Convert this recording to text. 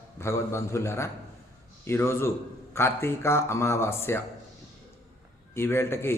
భగవద్బంధువులారా, ఈరోజు కార్తీక అమావాస్య. ఈవేళకి.